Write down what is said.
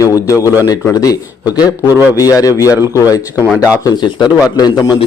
ఉద్యోగులు అనేటువంటిది. ఓకే, పూర్వ విఆర్ఏ విఆర్ఎల్కు ఐచ్ఛికం అంటే ఆప్షన్స్ ఇస్తారు. వాటిలో ఎంతమంది